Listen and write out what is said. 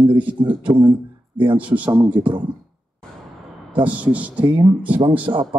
Einrichtungen wären zusammengebrochen. Das System Zwangsarbeit.